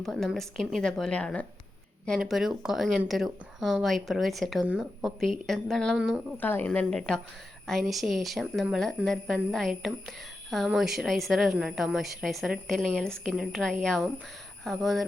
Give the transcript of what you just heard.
അപ്പോൾ നമ്മുടെ സ്കിൻ ഇതേപോലെയാണ്. ഞാനിപ്പോൾ ഒരു ഇങ്ങനത്തെ ഒരു വൈപ്പർ വെച്ചിട്ടൊന്ന് ഒപ്പി വെള്ളമൊന്ന് കളയുന്നുണ്ട് കേട്ടോ. അതിന് ശേഷം നമ്മൾ നിർബന്ധമായിട്ടും മോയ്സ്ചറൈസർ ഇടണം കേട്ടോ. മോയ്സ്ചറൈസർ ഇട്ടില്ലെങ്കിൽ സ്കിന്ന് ഡ്രൈ ആവും. അപ്പോൾ.